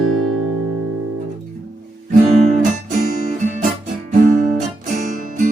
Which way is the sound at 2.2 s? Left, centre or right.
Right.